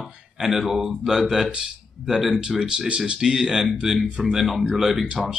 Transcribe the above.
and it'll load that into its SSD, and then from then on your loading times